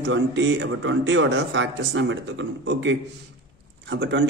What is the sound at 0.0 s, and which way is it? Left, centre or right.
A man's voice, right.